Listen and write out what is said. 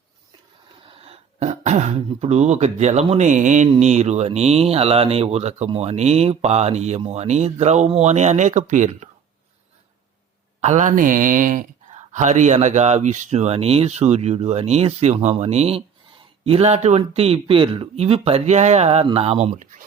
ఇప్పుడు ఒక జలమునే నీరు అని, అలానే ఉదకము అని, పానీయము అని, ద్రవము అని అనేక పేర్లు. అలానే హరి అనగా విష్ణు అని, సూర్యుడు అని, సింహం అని, ఇలాంటి పేర్లు. ఇవి పర్యాయ నామములు.